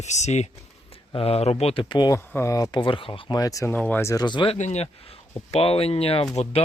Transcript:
Всі роботи по поверхах. Мається на увазі розведення, опалення, вода.